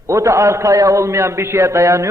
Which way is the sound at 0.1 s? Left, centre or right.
Right.